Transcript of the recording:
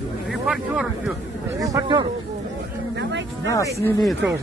Репортер идет. Репортер. Нас сними тоже.